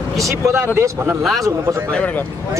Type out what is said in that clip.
कृषि प्रधान देश भन्न लाज हुनुपर्छ।